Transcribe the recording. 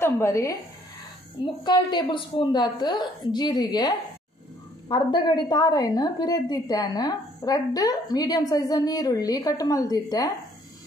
ಕೊತ್ತಂಬರಿ, 3/4 table spoon ದಾತ್ ಜೀರಿಗೆ, ಅರ್ಧ ಗಡಿ ತಾರೈನ್ ಪಿರೆದ್ದಿತ್ತಾನ, ರಡ್ಡ್ ಮೀಡಿಯಂ ಸೈಜ್ ನೀರುಳ್ಳಿ ಕಟ್ ಮಲ್ದಿತ್ತೆ.